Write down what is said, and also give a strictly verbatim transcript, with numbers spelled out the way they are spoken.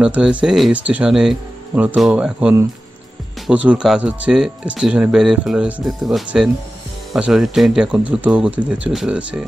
হয়েছে। এই স্টেশনে মূলত এখন প্রচুর কাজ হচ্ছে। স্টেশনে ব্যারিয়ার ফেলা রয়েছে দেখতে পাচ্ছেন। পাশাপাশি ট্রেনটি এখন দ্রুত গতিতে চলে চলেছে।